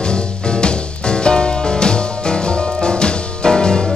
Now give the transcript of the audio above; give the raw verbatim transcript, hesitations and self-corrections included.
(no speech)